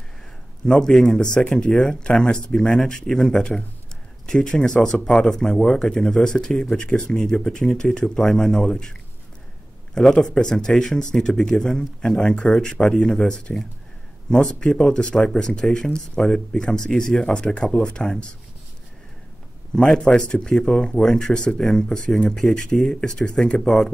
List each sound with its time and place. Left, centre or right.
0.7 s speech: centre
2.7 s speech: centre
9.9 s speech: centre
12.2 s speech: centre
19.7 s speech: centre